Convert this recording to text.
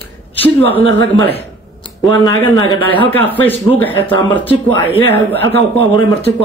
Jidwaaqna rag ma leh, waa naaga naaga dhalay. Halkaa Facebooka xitaa marti ku ah, Ilaah halkaa ku abuuray marti ku.